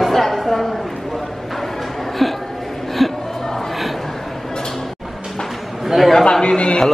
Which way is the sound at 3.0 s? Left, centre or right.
Centre.